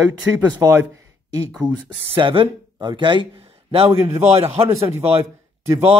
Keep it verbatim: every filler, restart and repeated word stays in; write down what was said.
two plus five equals seven, okay? Now we're gonna divide a hundred seventy-five divided